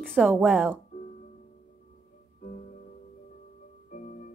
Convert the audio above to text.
So well.